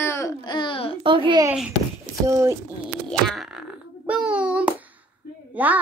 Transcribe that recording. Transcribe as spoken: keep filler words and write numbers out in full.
Okay, so yeah. Boom. That.